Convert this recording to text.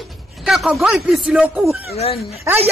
Kẹ́kọ̀ọ́ go in peace ló kù. Irọ́ ni. Ẹ.